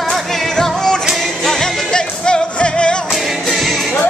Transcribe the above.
It on. I have the gates of hell.